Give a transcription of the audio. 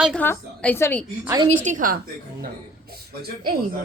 খা, এই সরি, আগে মিষ্টি খা। এই।